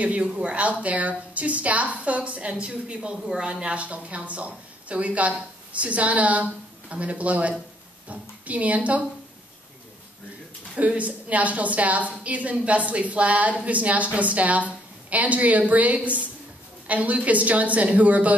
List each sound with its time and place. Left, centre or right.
0.0 s a woman's voice: right
10.8 s a woman's voice: right